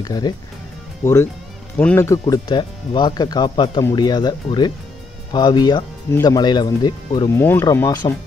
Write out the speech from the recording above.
இருக்கார். ஒரு பொண்ணுக்கு கொடுத்த வாக்கை காப்பாற்ற முடியாத ஒரு பாவியாக இந்த மலையில் வந்து ஒரு 3.5 மாதம்.